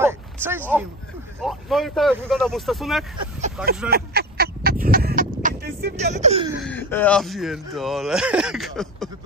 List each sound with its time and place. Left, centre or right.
0.0 s a sound: centre
1.4 s speech: centre
3.9 s duck: right
6.2 s laughter: centre
6.5 s speech: centre